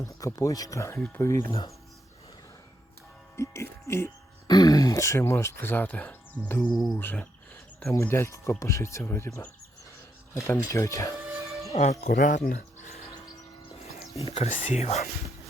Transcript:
Капличка, відповідно. І що я можу сказати? Дуже. Там у дядько копошиться вроде бы. А там тетя. Акуратно і красиво.